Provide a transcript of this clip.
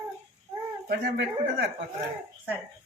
కొంచెం పెట్టుకుంటే సరిపోతుంది. సరే.